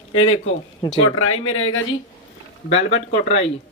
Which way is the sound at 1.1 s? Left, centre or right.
Left.